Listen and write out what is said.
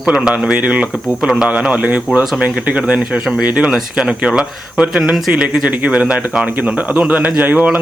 പൂപ്പലുണ്ടാകാനോ, വേരുകളിലൊക്കെ പൂപ്പലുണ്ടാകാനോ അല്ലെങ്കിൽ കൂടുതൽ സമയം കെട്ടിക്കിടന്നതിന് ശേഷം വേരുകൾ നശിക്കാനൊക്കെയുള്ള ഒരു ടെൻഡൻസിയിലേക്ക് ചെടിക്ക് വരുന്നതായിട്ട് കാണിക്കുന്നുണ്ട്. അതുകൊണ്ട് തന്നെ ജൈവവളം